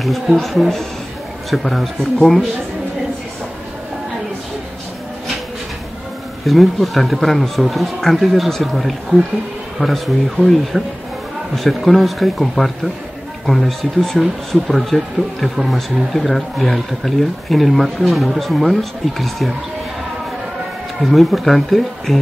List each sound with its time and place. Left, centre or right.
0.0 s speech: centre
6.4 s speech: centre
21.0 s speech: centre